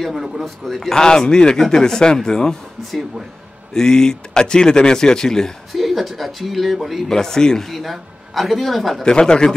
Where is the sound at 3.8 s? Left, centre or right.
Centre.